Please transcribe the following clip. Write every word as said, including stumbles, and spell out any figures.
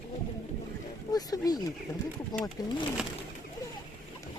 Ви собі їдьте, ми купимо пельмені.